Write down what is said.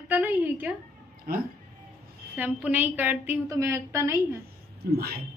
महकता नहीं है क्या? हाँ? शैम्पू नहीं करती हूँ तो महकता नहीं है?